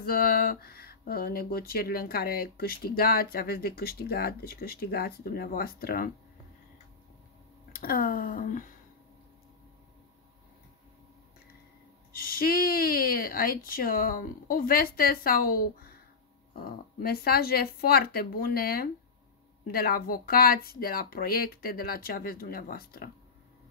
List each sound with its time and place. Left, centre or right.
0.0 s speech: left
7.7 s speech: left
12.1 s speech: left